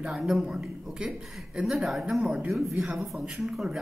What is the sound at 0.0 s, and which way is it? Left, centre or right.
A man's voice, centre.